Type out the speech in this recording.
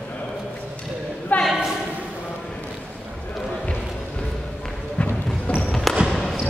5.